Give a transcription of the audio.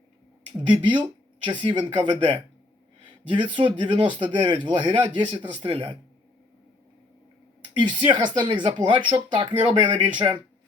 Дебіл часів НКВД. 999 в лагеря, 10 розстрілять. І всіх остальных запугать, щоб так не робили більше.